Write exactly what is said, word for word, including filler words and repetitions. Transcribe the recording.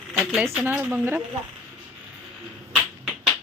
ఎట్లా ఇస్తున్నారు బొంగరం?